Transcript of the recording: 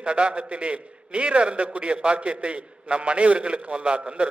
தடாகத்திலே நீர் அருந்தக்கூடிய பாக்கியத்தை நம் அனைவர்களுக்கும் அல்லாஹ் தந்தருள்வானாக.